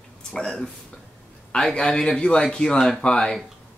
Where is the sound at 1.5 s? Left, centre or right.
Centre.